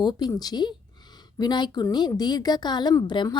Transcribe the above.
కోపించి వినాయకుణ్ణి దీర్ఘకాలం బ్రహ్మ.